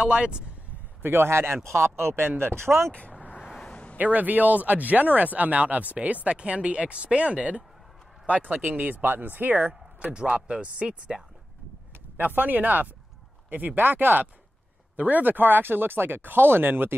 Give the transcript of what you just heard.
Lights. If we go ahead and pop open the trunk, it reveals a generous amount of space that can be expanded by clicking these buttons here to drop those seats down. Now, funny enough, if you back up, the rear of the car actually looks like a Cullinan with these